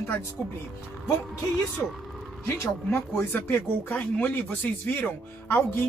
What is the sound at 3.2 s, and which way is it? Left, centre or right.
Speech, left.